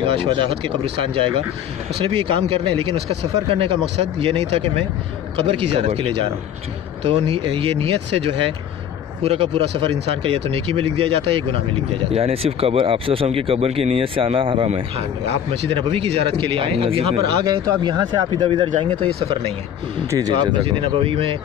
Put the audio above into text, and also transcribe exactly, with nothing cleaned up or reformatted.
शुहदा के कब्रिस्तान जाएगा, उसने भी ये काम करना है, लेकिन उसका सफ़र करने का मकसद ये नहीं था कि मैं कब्र की ज़ियारत के लिए जा रहा हूँ। तो ये नीयत से जो है पूरा का पूरा सफ़र इंसान का या तो नेकी में लिख दिया जाता है या गुनाह में लिख दिया जाता है। यानी सिर्फ कब्र आप की कब्र की नीयत से आना हराम है। हाँ, आप मस्जिद नबवी की ज़ियारत के लिए आए, अब यहाँ पर आ गए तो अब यहाँ से आप इधर इधर जाएंगे तो ये सफ़र नहीं है। जी जी। तो आप मस्जिद नबवी में।